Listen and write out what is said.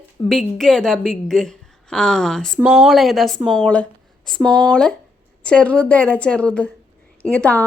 Big ഏതാ? Big. ആ, small ഏതാ? സ്മോള്. സ്മോള്. ചെറുത് ഏതാ? ചെറുത്. ഇങ്ങ്.